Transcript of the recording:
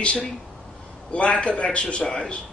Obesity, lack of exercise.